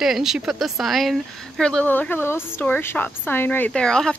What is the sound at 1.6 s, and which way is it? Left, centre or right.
Speech, centre.